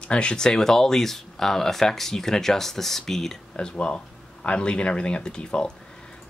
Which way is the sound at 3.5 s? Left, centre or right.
Centre.